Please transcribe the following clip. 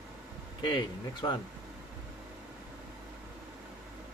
Okay, next one.